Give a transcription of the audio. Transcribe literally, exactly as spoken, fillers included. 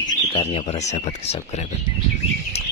Sekitarnya para sahabat subscriber.